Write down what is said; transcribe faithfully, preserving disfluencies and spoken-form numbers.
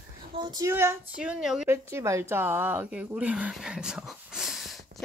어, 지우야, 지우는 여기 뺏지 말자. 개구리를 빼서.